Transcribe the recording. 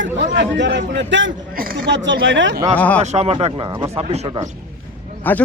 দেন তুপাজ্জল ভাই না? না, 2700 আমার টাক না, আমার 2600 টাকা। আচ্ছা।